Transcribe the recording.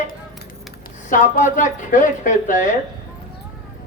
सापाचा खेळ खेळतायत.